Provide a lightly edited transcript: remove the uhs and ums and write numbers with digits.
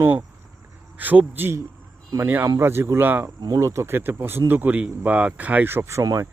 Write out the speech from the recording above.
সবজি মানে আমরা যেগুলা মূলত খেতে পছন্দ করি বা খাই সব সময়।